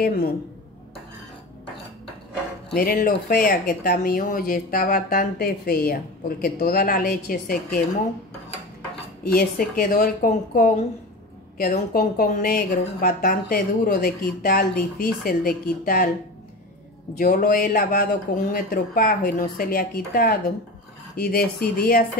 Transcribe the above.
Quemó. Miren lo fea que está mi olla, está bastante fea porque toda la leche se quemó y ese quedó el concón, quedó un concón negro bastante duro de quitar, difícil de quitar. Yo lo he lavado con un estropajo y no se le ha quitado y decidí hacer.